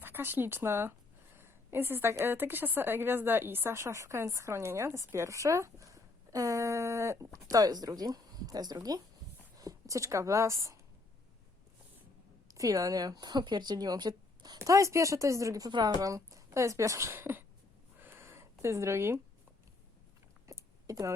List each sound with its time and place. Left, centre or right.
0.0 s a woman's voice: right
7.5 s a woman's voice: right
12.5 s speech: right
14.6 s speech: right
18.0 s a sound: right
20.5 s a sound: right